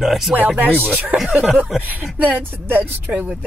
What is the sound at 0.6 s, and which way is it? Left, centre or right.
Speech, right.